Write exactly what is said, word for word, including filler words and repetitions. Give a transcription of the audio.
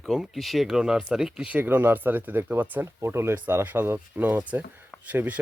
কৃষি agro nursery, কৃষি agro নার্সারিতে দেখতে পাচ্ছেন পটলের চারা সাজানো হচ্ছে, সে বিষয়ে।